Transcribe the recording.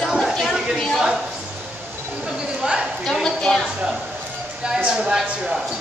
Don't look down, Camille. What? Don't look down. Just relax your eyes.